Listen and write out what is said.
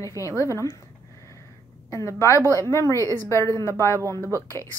If you ain't living them. And the Bible in memory is better than the Bible in the bookcase.